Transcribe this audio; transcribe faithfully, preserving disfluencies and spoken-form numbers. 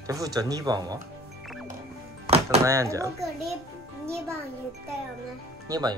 じゃあふーちゃんにばんは？また悩んじゃう？僕にばん言ったよね。にばん。